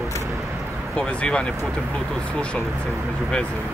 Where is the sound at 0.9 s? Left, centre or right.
Centre.